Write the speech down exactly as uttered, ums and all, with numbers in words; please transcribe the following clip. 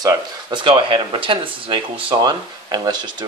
So let's go ahead and pretend this is an equal sign, and let's just do